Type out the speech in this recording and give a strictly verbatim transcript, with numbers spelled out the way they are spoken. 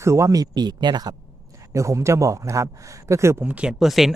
คือว่ามีปีกเนี่ยแหละครับ เดี๋ยวผมจะบอกนะครับ ก็คือผมเขียนเปอร์เซ็นต์